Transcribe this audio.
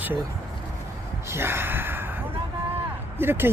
이야, 이렇게.